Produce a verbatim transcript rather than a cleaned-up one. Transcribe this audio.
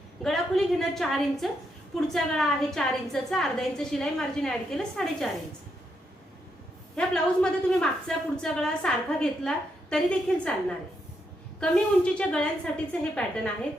गळा खोली घेणार चार इंच, पुढचा गळा आहे चार इंचाचा, अर्धा इंच शिलाई मार्जिन ॲड केलं, साडेचार इंच. ह्या ब्लाऊजमध्ये तुम्ही मागचा पुढचा गळा सारखा घेतला तरी देखील चालणार आहे. कमी उंचीच्या गळ्यांसाठीच हे पॅटर्न आहे.